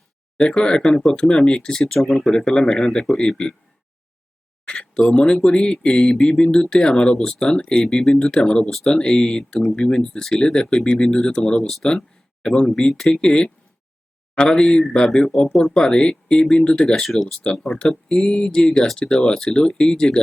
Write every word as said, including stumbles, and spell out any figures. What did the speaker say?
দেখো, এখন প্রথমে আমি একটি চিত্র অঙ্কন করে ফেললাম। এখানে দেখো এ বি। তো মনে করি এই বি বিন্দুতে আমার অবস্থান, এই বি বিন্দুতে আমার অবস্থান, এই তুমি বি বিন্দুতে ছিলে, দেখো এই বি বিন্দুতে তোমার অবস্থান এবং বি থেকে আড়াআড়ি ভাবে অপর পারে এই বিন্দুতে গাছটির অবস্থান। অর্থাৎ এই যে গাছটি দেওয়া ছিল, এই যে।